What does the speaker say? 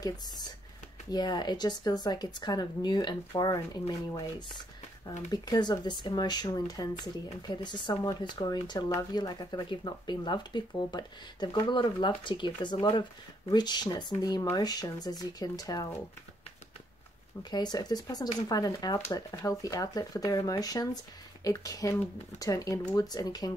It's, yeah, it just feels like it's kind of new and foreign in many ways because of this emotional intensity. Okay, this is someone who's going to love you like I feel like you've not been loved before, but they've got a lot of love to give. There's a lot of richness in the emotions, as you can tell. Okay, so if this person doesn't find an outlet, a healthy outlet for their emotions, it can turn inwards and it can